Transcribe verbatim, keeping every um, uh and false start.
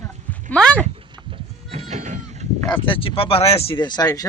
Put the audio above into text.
मग? असल्या चिपा भराय असते ते साईड.